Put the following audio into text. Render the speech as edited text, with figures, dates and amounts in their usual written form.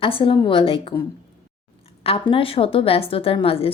আসসালামু আলাইকুম। আপনার শত ব্যস্ততার মাঝে।